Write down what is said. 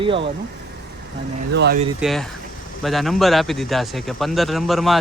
આવવાનું. અને જો આવી રીતે બધા નંબર આપી દીધા છે કે 15 નંબરમાં.